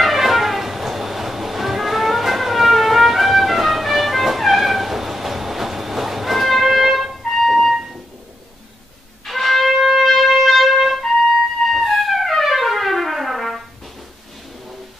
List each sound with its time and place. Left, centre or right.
0.0 s cat: centre
7.2 s music: centre
9.2 s music: centre